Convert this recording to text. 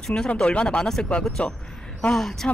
죽는 사람도 얼마나 많았을 거야, 그쵸? 아, 참.